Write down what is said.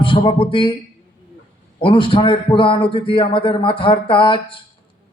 সভাপতি, অনুষ্ঠানের প্রধান অতিথি আমাদের মাথার তাজ।